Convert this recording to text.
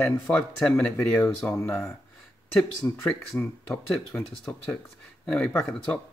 5 to 10 minute videos on tips and tricks and top tips, Wynter's top tips. Anyway, back at the top.